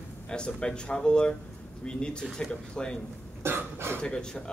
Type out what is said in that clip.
As a back traveler, we need to take a plane to take a